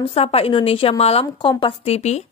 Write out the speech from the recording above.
Sapa Indonesia Malam Kompas TV.